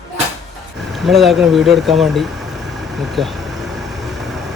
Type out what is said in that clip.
നമ്മളിതാക്കുന്ന video എടുക്കാൻ വേണ്ടി നിൽക്കുക.